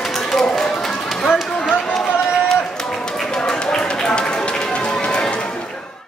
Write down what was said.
斉藤さん頑張れ。